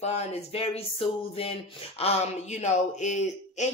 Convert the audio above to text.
Fun. It's very soothing. You know, it.